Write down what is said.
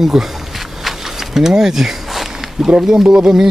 Понимаете? И проблем было бы меньше.